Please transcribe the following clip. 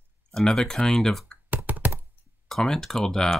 Another kind of comment called